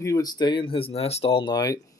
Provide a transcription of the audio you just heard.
He would stay in his nest all night.